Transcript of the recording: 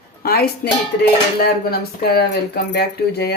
Hi ಸ್ನೇಹಿತರೆ, ಎಲ್ಲರಿಗೂ ನಮಸ್ಕಾರ. Welcome back to Jaya.